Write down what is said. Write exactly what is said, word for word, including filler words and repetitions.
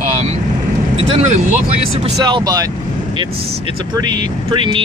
Um, it doesn't really look like a supercell, but it's it's a pretty pretty mean.